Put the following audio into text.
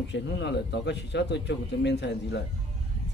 Chuyện nó là tao có chỉ cho tôi cho của tụi mình thành gì lại.